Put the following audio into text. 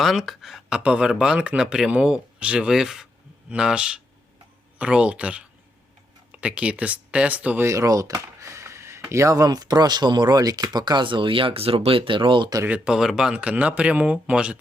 А павербанк напряму живив наш роутер. Такий тестовий роутер. Я вам в прошлому роликі показував, як зробити роутер від павербанка напряму. Можете.